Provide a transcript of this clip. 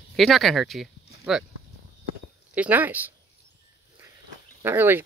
He's not gonna hurt you. Look. He's nice. Not really.